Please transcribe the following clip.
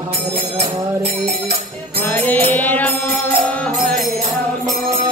Hare Hare. Hare Rama, Hare Rama.